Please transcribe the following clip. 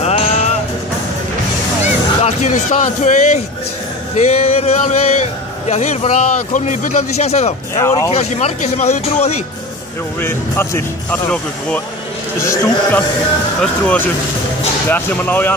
Allt í einu staðan 2-1. Þið eruð alveg, já, þið eruð bara komnir í bullandi séns ennþá. Það voru ekki kannski margir sem að höfðu trú á því. Jú, við allir okkur og þessi stúka, öll trú á þessu. Við ætlum að ná í.